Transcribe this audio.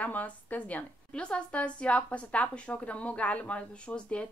Kremas kasdienai. Pliusas tas, jog pasitepus šiuo kremu galima ant viršaus dėti.